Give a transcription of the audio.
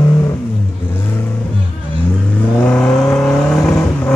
(no speech)